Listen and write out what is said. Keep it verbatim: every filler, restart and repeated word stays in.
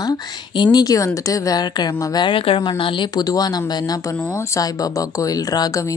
இன்றைக்கி வந்துட்டு வியாழக்கிழமை. வியாழக்கிழமைனாலே பொதுவாக நம்ம என்ன பண்ணுவோம், சாய்பாபா கோயில், ராகவேந்திர.